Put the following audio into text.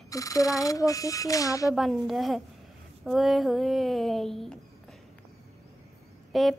चुराने की कोशिश की, यहाँ पे बंद है। ओए होए। पे।